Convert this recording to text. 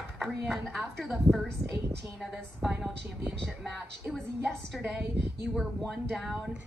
Rheanne, after the first 18 of this final championship match, it was yesterday you were one down.